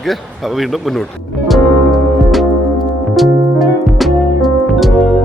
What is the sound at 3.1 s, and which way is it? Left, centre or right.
Music, centre.